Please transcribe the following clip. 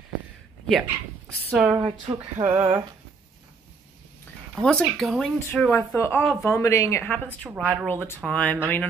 Yeah, so I took her. I wasn't going to. I thought, oh, vomiting, it happens to Ryder all the time. I mean, I